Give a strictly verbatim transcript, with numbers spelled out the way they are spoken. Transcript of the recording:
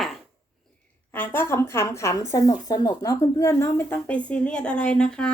อ่านก็ขำๆขำสนุกสนุกเนาะเพื่อนๆเนาะไม่ต้องไปซีเรียสอะไรนะคะ